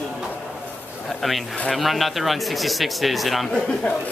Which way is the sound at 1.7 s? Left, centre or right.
Centre.